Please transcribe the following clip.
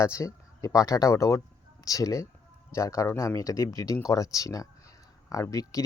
আছে, যে পাঠাটা ওটা ওর ছেলে, যার কারণে আমি এটা দিয়ে ব্রিডিং করাচ্ছি না। আর বিক্রি।